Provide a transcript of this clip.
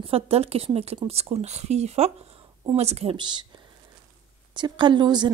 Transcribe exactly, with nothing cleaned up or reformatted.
نفضل كيف ما قلت لكم تكون خفيفة وما تقهمش. تبقى اللوز.